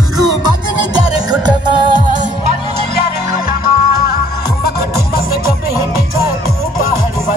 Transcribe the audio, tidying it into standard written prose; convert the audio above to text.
बाजने त्यारे खुट्टामा। ठुमक ठुमक जब हिँड्छ तू पहाड।